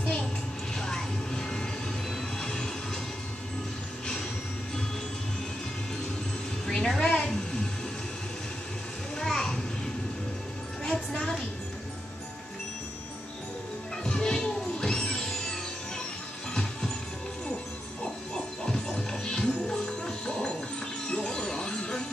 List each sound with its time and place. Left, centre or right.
0.7 s vehicle: centre
2.4 s music: centre
6.7 s a sound: centre
9.2 s children playing: centre
10.8 s music: centre
14.0 s music: centre
18.3 s music: centre